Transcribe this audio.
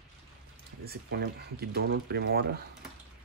Să punem ghidonul prima oară.